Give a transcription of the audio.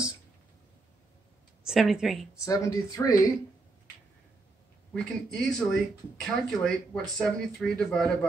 73. 73. We can easily calculate what 73 divided by